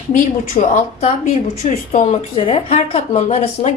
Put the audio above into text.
1,5'u altta, 1,5'u üstte olmak üzere her katmanın arasına.